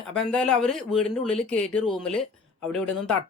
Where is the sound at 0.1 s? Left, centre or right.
Centre.